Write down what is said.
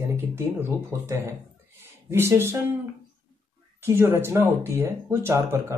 यानी कि तीन रूप होते हैं। विशेषण की जो रचना होती है वो चार प्रकार।